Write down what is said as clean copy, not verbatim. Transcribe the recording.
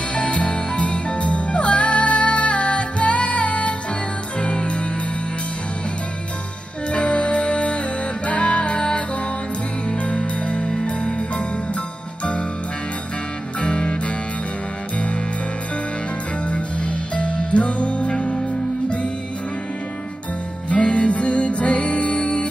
Why can't you see? Let bygones be. Don't be hesitating.